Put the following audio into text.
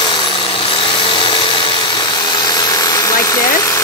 Like this.